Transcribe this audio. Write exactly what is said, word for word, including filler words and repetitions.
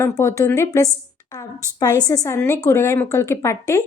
పోతుంది. ప్లస్ ఆ స్పైసెస్ అన్నీ కూరగాయ ముక్కలకి పట్టి.